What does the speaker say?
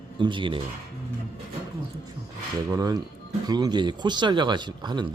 음식이네요. 이거는 붉은 게 이제 콧살이라고 하는데.